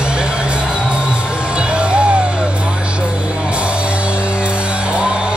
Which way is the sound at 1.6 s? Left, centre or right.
Right.